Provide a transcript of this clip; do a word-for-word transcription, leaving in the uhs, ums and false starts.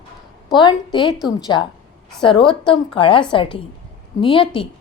पण ते तुमच्या सर्वोत्तम काळासाठी नियती.